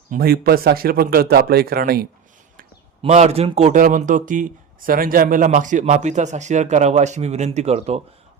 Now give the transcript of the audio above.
महिपत साक्षीला पण कळतं आपलं हे खरं नाही. मग अर्जुन कोर्टाला म्हणतो की सरंजामेला माफीचा साक्षीदार करावा अशी मी विनंती करतो.